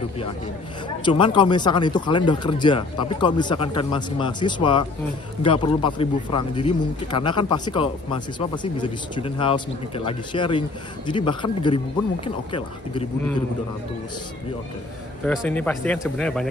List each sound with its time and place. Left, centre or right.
1.0 s speech: centre
15.2 s speech: centre